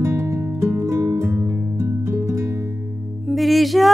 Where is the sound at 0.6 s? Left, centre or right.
Right.